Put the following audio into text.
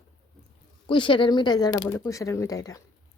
কুইশেরের মিঠাই যেটা বলে, কুইশেরের মিঠাইটা।